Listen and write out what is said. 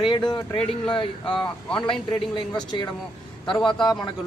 ట్రేడింగ్లో, ఆన్లైన్ ట్రేడింగ్లో ఇన్వెస్ట్ చేయడము, తర్వాత మనకు.